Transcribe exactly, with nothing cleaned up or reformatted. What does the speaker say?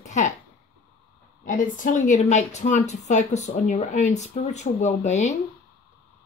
Cat. And it's telling you to make time to focus on your own spiritual well-being.